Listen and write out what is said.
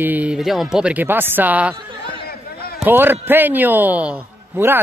Vediamo un po' perché passa Corpegno. Murati.